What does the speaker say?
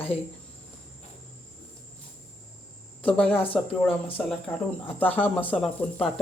आहे. तर बघा, असा पिवळा मसाला काढून आता हा मसाला आपण पाटा.